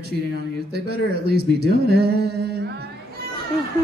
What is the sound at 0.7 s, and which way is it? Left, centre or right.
Speech, right.